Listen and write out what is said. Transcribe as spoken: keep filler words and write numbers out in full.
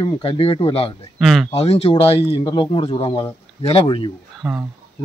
കല്ലുകെട്ടും എല്ലാം അല്ലേ, അതും ചൂടായി ഇന്റർലോക്കും കൂടെ ചൂടാകുമ്പോൾ അത് ഇല പൊഴിഞ്ഞു പോകും. ആ.